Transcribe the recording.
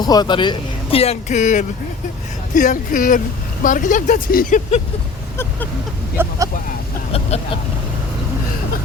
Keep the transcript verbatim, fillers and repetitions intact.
ทุกคนตอนนี้เที่ยงคืน เที่ยงคืน มันก็ยังจะฉีด เก็บมาว่าอาบน้ำไม่อาบ